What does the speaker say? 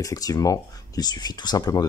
Effectivement, qu'il suffit tout simplement de